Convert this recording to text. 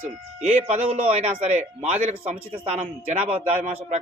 ఏ పదవుల్లో అయినా సరే మాదిగలకు సముచిత స్థానం జనాభా దామాష.